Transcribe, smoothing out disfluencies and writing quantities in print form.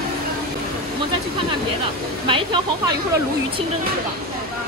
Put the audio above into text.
我们再去看看别的，买一条黄花鱼或者鲈鱼清蒸吃吧。